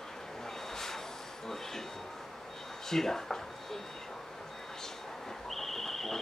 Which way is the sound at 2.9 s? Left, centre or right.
Centre.